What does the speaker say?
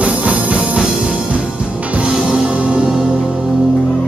(no speech)